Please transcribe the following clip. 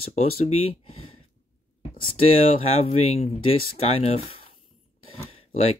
Supposed to be. Still having this kind of like